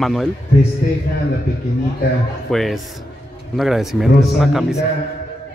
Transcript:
Manuel. Festeja la pequeñita. Pues un agradecimiento, es una camisa.